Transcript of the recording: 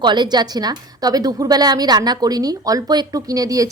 College যাচ্ছে না, তবে দুপুরবেলায় আমি রান্না করিনি, অল্প একটু কিনে দিয়েছি।